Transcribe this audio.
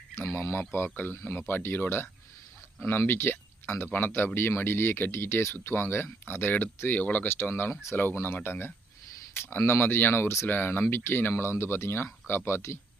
நம்ம அம்மா அப்பாக்கள், நம்ம பாட்டிகளோட நம்பிக்கை. அந்த பணத்தை அப்படியே மடியிலேயே கட்டிக்கிட்டே சுற்றுவாங்க. அதை எடுத்து எவ்வளோ கஷ்டம் வந்தாலும் செலவு பண்ண மாட்டாங்க. அந்த மாதிரியான ஒரு சில நம்பிக்கை நம்மளை வந்து பார்த்திங்கன்னா காப்பாற்றி.